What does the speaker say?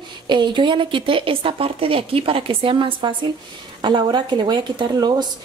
Yo ya le quité esta parte de aquí para que sea más fácil a la hora que le voy a quitar los.